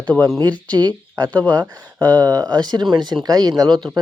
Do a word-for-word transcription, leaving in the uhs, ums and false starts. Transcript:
ಅಥವಾ ಮಿರ್ಚಿ ಅಥವಾ ಹಸಿರು ಮೆಣಸಿನಕಾಯಿ ನಲ್ವತ್ತು ರೂಪಾಯಿ.